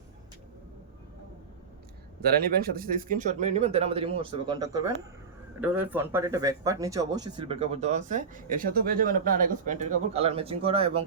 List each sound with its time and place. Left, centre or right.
2.7 s a man's voice: right